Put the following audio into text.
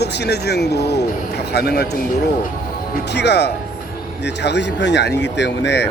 시내 주행도 다 가능할 정도로 이 키가 이제 작으신 편이 아니기 때문에.